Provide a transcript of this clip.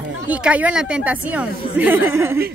Y cayó en la tentación.